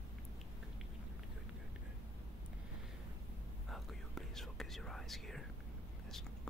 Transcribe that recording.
Good, good, good, good, good, good. Now could you please focus your eyes here? Let's